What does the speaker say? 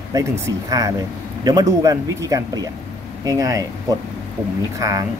ได้ถึง 4 ค่าเลย เดี๋ยวมาดูกันวิธีการเปลี่ยน ง่ายๆ กดปุ่มนี้ค้าง